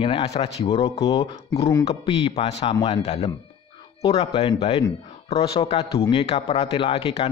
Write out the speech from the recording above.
Asrah jiwa raga ngrungkepi pasamuan dalem. Ora baen-baen rasa kaduwunge kapratelakake.